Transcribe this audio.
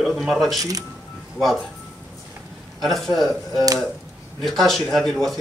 العود المراكشي واضح. أنا في نقاشي لهذه الوثيقة.